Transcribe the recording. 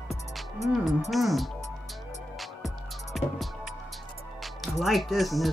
I like this, and